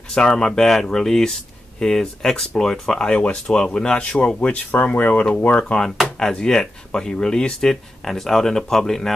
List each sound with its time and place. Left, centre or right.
0.1 s speech: centre
4.8 s speech: left
5.6 s speech: centre